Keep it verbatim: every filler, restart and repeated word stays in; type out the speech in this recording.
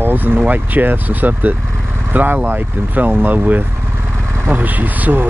And the white chest and stuff that, that I liked and fell in love with. Oh, she's so